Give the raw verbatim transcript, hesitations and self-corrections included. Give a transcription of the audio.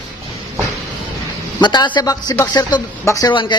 Mataas si, box, si Boxer two, Boxer one kaya.